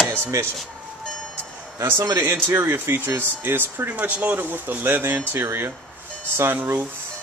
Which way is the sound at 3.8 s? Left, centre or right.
Right.